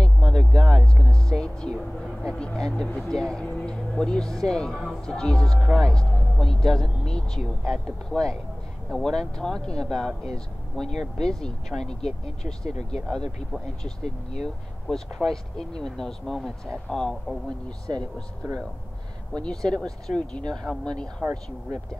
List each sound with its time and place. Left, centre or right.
0.0 s a sound: centre
3.0 s speech: centre
19.3 s speech: centre